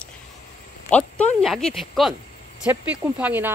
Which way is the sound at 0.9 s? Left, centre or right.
Centre.